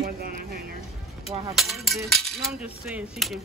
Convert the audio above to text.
Was on a hanger. What happened? This? No, I'm just saying she can.